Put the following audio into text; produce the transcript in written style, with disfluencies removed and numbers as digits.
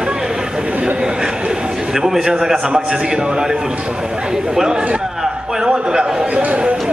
Después me llevas a casa, Maxi, así que no vale mucho. Bueno, vamos a tocar.